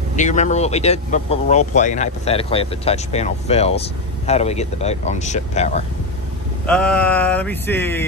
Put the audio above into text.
Do you remember what we did? We're role playing hypothetically if the touch panel fails, how do we get the boat on ship power? Let me see.